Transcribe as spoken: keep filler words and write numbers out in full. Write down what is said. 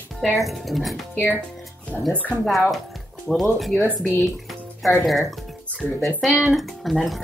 there and then here. And then this comes out, little U S B charger, screw this in, and then